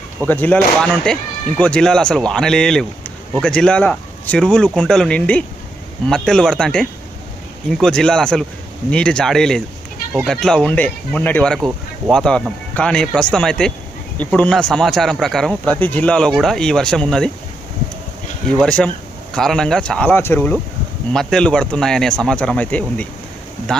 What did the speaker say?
ఒక జిల్లాలో వాన ఉంటే ఇంకో జిల్లాలో అసలు వానలే లేవు. ఒక జిల్లాలో చెరువులు కుంటలు నిండి మత్తెలు పడతా ఇంకో జిల్లాలో అసలు నీటి జాడే లేదు. ఓ గట్లా ఉండే మొన్నటి వరకు వాతావరణం. కానీ ప్రస్తుతం అయితే ఇప్పుడున్న సమాచారం ప్రకారం ప్రతి జిల్లాలో కూడా ఈ వర్షం ఉన్నది. ఈ వర్షం కారణంగా చాలా చెరువులు మత్తెళ్ళు పడుతున్నాయనే సమాచారం అయితే ఉంది.